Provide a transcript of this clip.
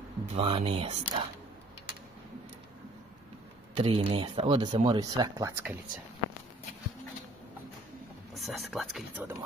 12. 13. Ovdje se moraju sve klackalice. Sve se klackalice ovdje moraju.